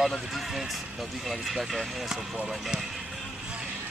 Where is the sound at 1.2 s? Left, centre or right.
Centre.